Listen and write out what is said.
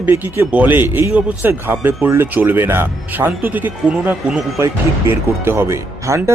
বেকিকে বলে এই অবস্থায় ঘাবড়ে পড়লে চলবে না, শান্ত থেকে কোনো না কোনো উপায় ঠিক বের করতে হবে। ঠান্ডা।